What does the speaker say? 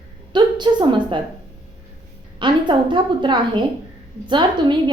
तुच्छ समजतात. आणि चौथा पुत्र आहे, जर तुम्ही.